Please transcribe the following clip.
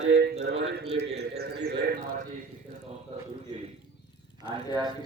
दरवाजे खुले केले. त्यासाठी रयत नावाची शिक्षण संस्था सुरू केली आणि त्या.